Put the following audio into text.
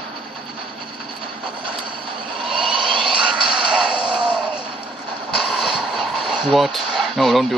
What? No, don't do